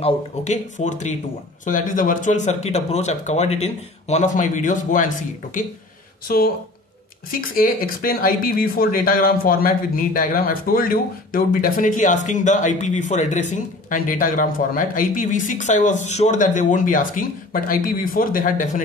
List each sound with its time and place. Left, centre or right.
0.0 s speech: left